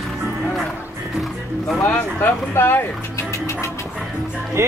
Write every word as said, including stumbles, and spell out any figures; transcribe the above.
ระวังเติมขึ้นไป